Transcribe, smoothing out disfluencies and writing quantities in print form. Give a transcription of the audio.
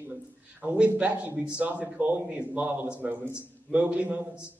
And with Becky, we've started calling these marvellous moments Mowgli moments.